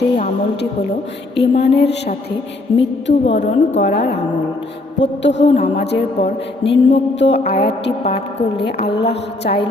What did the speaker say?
সেই আমলটি হলো ইমানের সাথে মৃত্যুবরণ করার আমল। প্রত্যহ নামাজের পর নিম্নোক্ত আয়াতটি পাঠ করলে আল্লাহ চাইলে।